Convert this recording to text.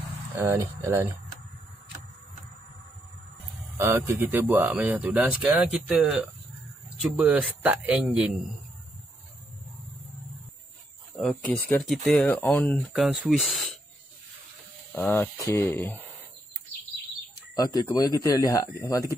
Ni dalam ni. Okey, kita buat macam tu. Dan sekarang kita cuba start engine. Okey, sekarang kita on kan switch. Okey. Okey, kemudian kita lihat. Nanti.